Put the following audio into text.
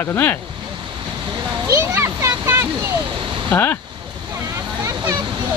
Não é? Hã?